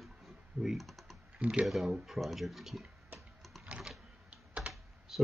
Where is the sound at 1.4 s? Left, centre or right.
Centre.